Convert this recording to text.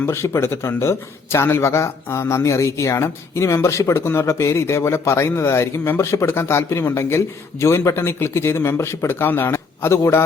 Membership എടുത്തിട്ടുണ്ട്. Channel വക നന്ദി അറിയിക്കുകയാണ്. ഇനി മെമ്പർഷിപ്പ് എടുക്കുന്നവരുടെ പേര് ഇതേപോലെ പറയുന്നതായിരിക്കും. മെമ്പർഷിപ്പ് എടുക്കാൻ താല്പര്യമുണ്ടെങ്കിൽ ജോയിൻ ബട്ടണിൽ ക്ലിക്ക് ചെയ്ത് മെമ്പർഷിപ്പ് എടുക്കാവുന്നതാണ്. അതുകൂടാതെ.